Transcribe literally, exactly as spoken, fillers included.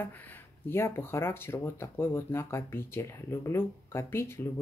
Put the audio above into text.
Я по характеру вот такой вот накопитель. Люблю копить, люблю.